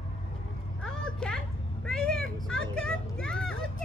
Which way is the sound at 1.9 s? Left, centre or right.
Centre.